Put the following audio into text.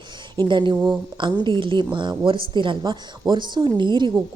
ಇನ್ನು ನೀವು ಅಂಗಡಿಯಲ್ಲಿ ಒರೆಸ್ತೀರಲ್ವ, ಒರೆಸೋ ನೀರಿಗೂ.